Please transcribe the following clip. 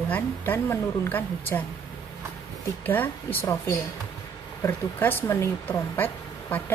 Dan menurunkan hujan. 3. Israfil bertugas meniup trompet pada